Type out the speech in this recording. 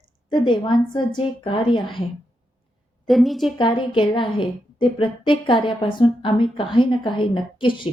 तर देवांचं जे कार्य आहे, त्यांनी जे कार्य केलं आहे, ते प्रत्येक कार्यापासून आम्ही काही ना काही नक्कीच शिकतो.